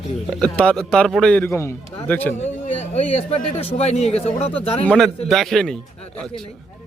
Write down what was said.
তারপরে এরকম দেখছেন? ওই এক্সপায়ার ডেটে সবাই নিয়ে গেছে, ওরা তো জানে না। মানে দেখেনি। হ্যাঁ, দেখে নাই।